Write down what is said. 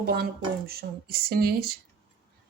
Sobanı qoymuşam, isinir.